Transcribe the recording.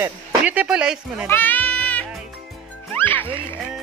Beautiful eyes muna. Beautiful eyes. Beautiful eyes.